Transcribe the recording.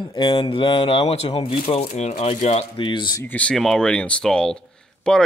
And then I went to Home Depot and I got these. You can see them already installed. But I